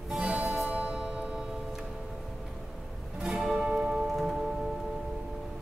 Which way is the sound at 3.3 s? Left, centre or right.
Centre.